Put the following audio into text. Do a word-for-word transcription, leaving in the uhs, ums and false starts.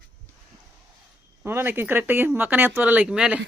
ನೋಡೋಣ ಆಕಿನ ಕರೆಕ್ಟಾಗಿ ಮಕನೇ ಹತ್ತವಲ್ಲ ಈಕಿ ಮೇಲೆ.